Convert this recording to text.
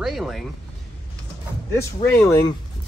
Railing, this railing